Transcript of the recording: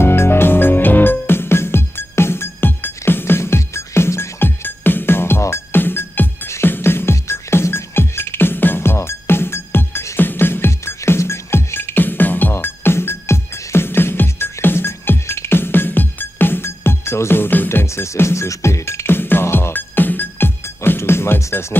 Ich lieb dich nicht, du liebst mich nicht. Aha. Ich lieb dich nicht, du liebst mich nicht. Aha. Ich lieb dich nicht, du liebst mich nicht. Aha. Ich lieb dich nicht, du liebst mich nicht. So, so, du denkst, es ist zu spät. Aha. Und du meinst das nicht.